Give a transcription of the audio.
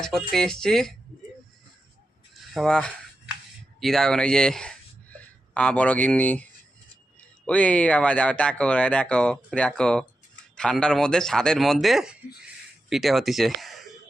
করতে এসছি। বাবা কি দারুণ! ওই যে আমার বড় গিন্নি, ওই বাবা যাও, দেখো দেখো দেখো, ঠান্ডার মধ্যে ছাদের মধ্যে পিঠে হতিছে।